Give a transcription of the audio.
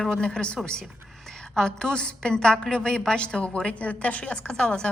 Природних ресурсів. А туз пентакльовий, бачите, говорить те, що я сказала за.